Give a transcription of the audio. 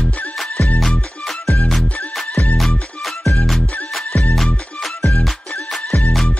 (no speech)